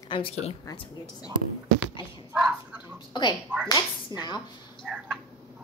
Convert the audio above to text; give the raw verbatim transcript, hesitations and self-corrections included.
I'm just kidding. That's weird to say. I can't say that sometimes. Okay, next now.